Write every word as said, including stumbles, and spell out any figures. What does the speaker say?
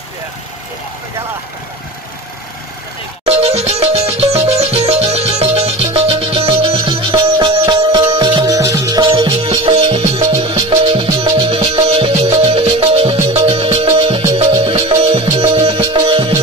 再见了。